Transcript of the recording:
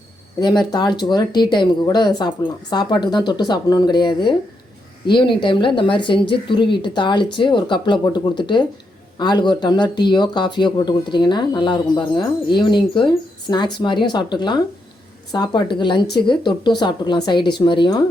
இதே மாதிரி தாளித்து கூட டீ டைமுக்கு கூட சாப்பிட்லாம். சாப்பாட்டுக்கு தான் தொட்டு சாப்பிட்ணுன்னு கிடையாது. ஈவினிங் டைமில் இந்த மாதிரி செஞ்சு துருவிட்டு தாளித்து ஒரு கப்பில் போட்டு கொடுத்துட்டு ஆளுக்கு ஒரு டம்ளர் டீயோ காஃபியோ போட்டு கொடுத்துட்டிங்கன்னா நல்லாயிருக்கும் பாருங்கள். ஈவினிங்க்கு ஸ்நாக்ஸ் மாதிரியும் சாப்பிட்டுக்கலாம், சாப்பாட்டுக்கு லஞ்சுக்கு தொட்டும் சாப்பிட்டுக்கலாம், சைட் டிஷ் மாதிரியும்.